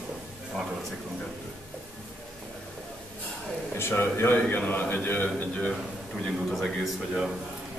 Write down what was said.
Alter Ciklon 2. És ja igen, úgy indult az egész, hogy a